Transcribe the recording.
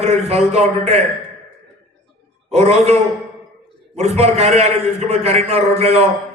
చదువుతూ ఉంటుంటే ఓ రోజు మున్సిపల్ కార్యాలయం తీసుకుపోయి కరీంనగర్ రోడ్లేదో.